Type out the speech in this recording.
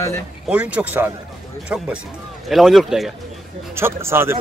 Oyun çok sade. Çok basit. Elə oynayırıq bir dəqiqə. Çok sade.